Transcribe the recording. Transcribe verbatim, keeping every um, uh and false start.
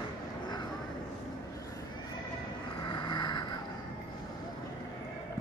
(no speech)